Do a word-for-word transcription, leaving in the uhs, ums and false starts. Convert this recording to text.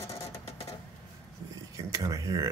You can kinda hear it.